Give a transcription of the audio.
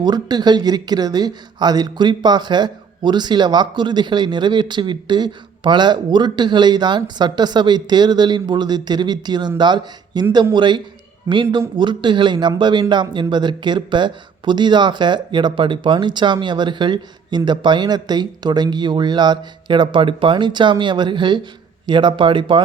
உருட்டுகள் இருக்கிறது. அதில் குறிப்பாக ஒரு சில வாக்குறுதிகளை நிறைவேற்றிவிட்டு பல உருட்டுகளை தான் சட்டசபை தேர்தலின் பொழுது தெரிவித்திருந்தார். இந்த முறை மீண்டும் உருட்டுகளை நம்ப வேண்டாம் என்பதற்கேற்ப புதிதாக எடப்பாடி பழனிசாமி அவர்கள் இந்த பயணத்தை தொடங்கியுள்ளார். எடப்பாடி பழனிசாமி அவர்கள் எடப்பாடி.